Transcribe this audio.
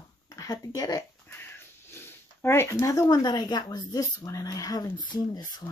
I had to get it. All right, another one that I got was this one, and I haven't seen this one.